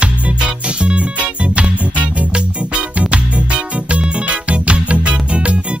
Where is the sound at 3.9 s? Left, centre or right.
Right.